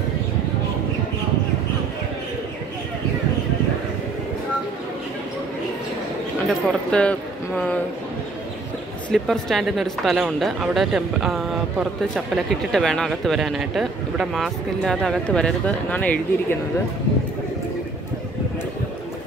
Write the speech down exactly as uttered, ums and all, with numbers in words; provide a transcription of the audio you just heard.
അതിന്റെ പുറത്ത് slipper stand എന്നൊരു സ്ഥലമുണ്ട്. അവിടെ ടെമ്പ പുറത്ത് ചപ്പലൊക്കെ ഇട്ടിട്ട് വേണം അകത്ത് വരാനായിട്ട്. ഇവിടെ മാസ്ക് ഇല്ലാതെ അകത്ത് വരരുത് എന്നാണ് എഴുതിയിരിക്കുന്നത്.